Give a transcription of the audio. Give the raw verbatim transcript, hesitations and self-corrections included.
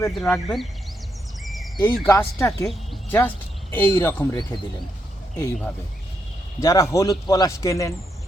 রাখবেন? এই গাছটাকে জাস্ট এই রকম রেখে দিলেন এইভাবে। যারা হলুদ পলাশ কেনেন।